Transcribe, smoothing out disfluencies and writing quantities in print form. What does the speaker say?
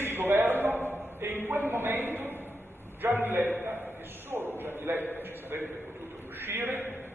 Di governo e in quel momento Gianni Letta, e solo Gianni Letta ci sarebbe potuto riuscire,